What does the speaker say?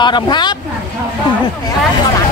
Đồng Tháp.